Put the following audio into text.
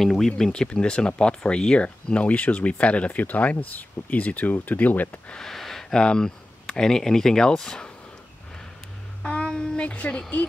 We've been keeping this in a pot for a year. No issues. We fed it a few times. Easy to deal with. Anything else? Make sure to eat.